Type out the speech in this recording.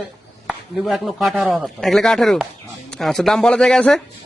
নিবো 1,18,000 টাকা। 1,18,000। আচ্ছা, দাম বলা জায়গা আছে?